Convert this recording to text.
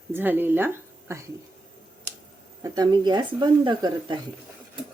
झालेला आहे. आता मी गॅस बंद करत आहे.